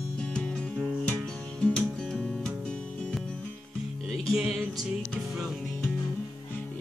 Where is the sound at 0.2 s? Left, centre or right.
Centre.